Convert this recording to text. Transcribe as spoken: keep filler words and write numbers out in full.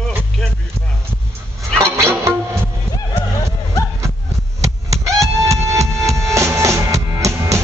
Can be found.